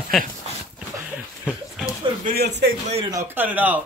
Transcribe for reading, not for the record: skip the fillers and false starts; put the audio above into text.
I'll put a videotape later and I'll cut it out.